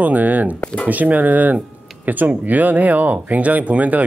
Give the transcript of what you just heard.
는 보시면은 좀 유연해요. 굉장히 보면대가.